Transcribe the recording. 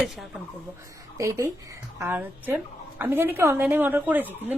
এখন করবো। তো এইটাই। আর হচ্ছে আমি জানি কি অনলাইনে অর্ডার করেছি, কিন্তু।